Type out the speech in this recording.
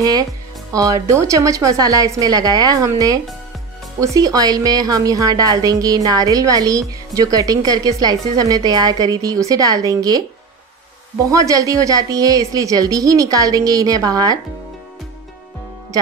हैं और 2 चम्मच मसाला इसमें लगाया हमने। उसी ऑयल में हम यहाँ डाल देंगे नारियल वाली जो कटिंग करके स्लाइसेस हमने तैयार करी थी उसे डाल देंगे। बहुत जल्दी हो जाती है इसलिए जल्दी ही निकाल देंगे इन्हें बाहर।